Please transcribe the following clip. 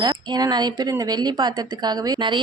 ஏன்னா நிறைய பேர் இந்த வெள்ளி பாத்திரத்துக்காகவே நிறைய.